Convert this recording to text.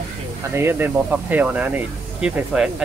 อันนี้ Rainbow Foxtail นะนี่ครีบสวยๆ